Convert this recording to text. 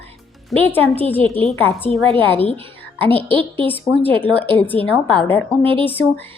2 ચમચી જેટલી કાચી વરિયાળી અને 1 ટીસ્પૂન જેટલો એલચીનો પાવડર ઉમેરીશું.